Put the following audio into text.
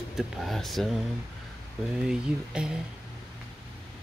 The possum, where you at?